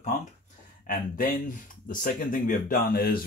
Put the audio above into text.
Pump. And then the second thing we have done is